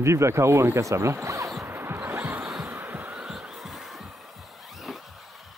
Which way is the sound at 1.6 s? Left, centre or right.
Right.